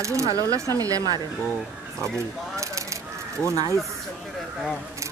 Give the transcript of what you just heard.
अजून हलवलंच ना मी लय मारेन. ओ बाबू, ओ नाईस.